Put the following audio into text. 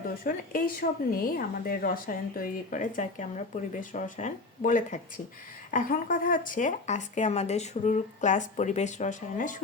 দূষণ, এইসব নিয়েই আমাদের রসায়ন তৈরি করে, যাকে আমরা পরিবেশ রসায়ন বলে থাকছি। এখন কথা হচ্ছে, আজকে আমাদের শুরুর ক্লাস পরিবেশ রসায়নের।